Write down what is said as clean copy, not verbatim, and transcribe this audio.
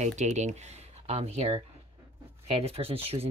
Dating here. Okay, this person's choosing.